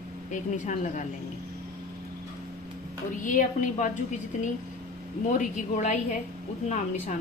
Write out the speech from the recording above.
एक निशान लगा लेंगे। और ये अपनी बाजू की जितनी मोरी की गोलाई है उतना हम निशान।